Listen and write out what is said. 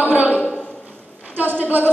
Obrali. Da ste.